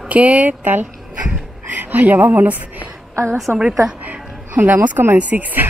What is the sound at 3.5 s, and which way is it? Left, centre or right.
Speech, right.